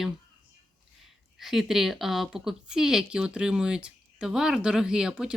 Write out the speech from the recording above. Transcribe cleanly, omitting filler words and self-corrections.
Хитрі покупці, які отримують товар дорогий, а потім.